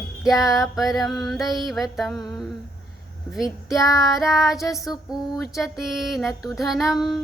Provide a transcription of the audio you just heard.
विद्या परं दैवतं, विद्या राजसु पूज्यते न तु धनं.